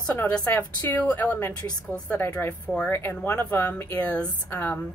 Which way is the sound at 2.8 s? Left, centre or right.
Left.